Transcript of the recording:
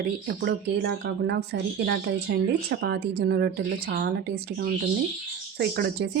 ఎప్పుడు ఒకేలా కాకుండా ఒకసారి ఇలా ట్రై చేయండి. చపాతీ, జొన్న రొట్టెల్లో చాలా టేస్టీగా ఉంటుంది. సో ఇక్కడ వచ్చేసి.